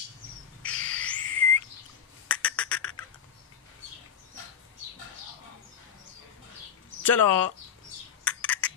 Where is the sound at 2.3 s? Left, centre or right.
Centre.